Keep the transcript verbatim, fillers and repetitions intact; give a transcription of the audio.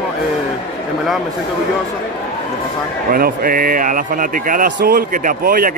Eh, en verdad me siento orgulloso de pasar. Bueno, eh, a la fanaticada azul que te apoya. Que